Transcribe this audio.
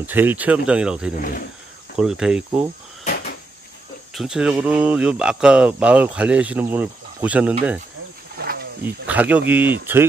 제일 체험장이라고 되어 있는데 그렇게 되어 있고, 전체적으로 요 아까 마을 관리하시는 분을 보셨는데 이 가격이 저희.